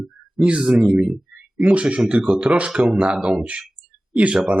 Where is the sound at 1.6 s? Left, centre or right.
Centre.